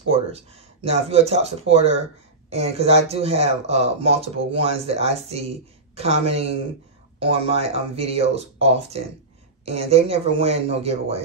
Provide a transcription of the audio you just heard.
Supporters. Now, if you're a top supporter, and because I do have multiple ones that I see commenting on my videos often, and they never win no giveaway.